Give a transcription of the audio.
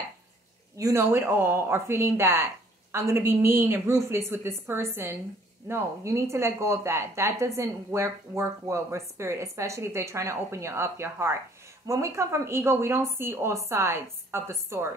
You know it all, or feeling that I'm going to be mean and ruthless with this person. No, you need to let go of that. That doesn't work well with spirit, especially if they're trying to open you up, your heart. When we come from ego, we don't see all sides of the story.